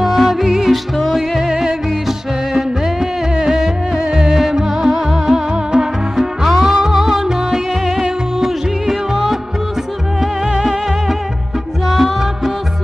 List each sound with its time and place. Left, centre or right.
0.0 s music: centre
1.5 s music: centre
5.5 s music: centre
10.4 s music: centre